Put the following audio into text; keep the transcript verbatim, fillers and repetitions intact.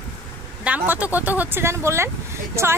দাম কত কত হচ্ছে জান বললেন? ছয়।